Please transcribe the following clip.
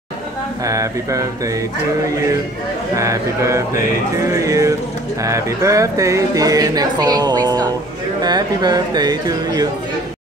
Happy birthday to you. Happy birthday to you. Happy birthday, dear Nicole. Happy birthday to you.